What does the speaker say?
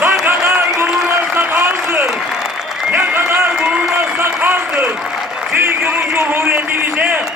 Ne kadar gururlansak azdır. Ne kadar gururlansak azdır. Çünkü bu cumhuriyeti bize.